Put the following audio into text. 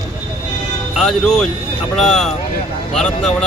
આજ રોજ આપણા ભારતના વડા.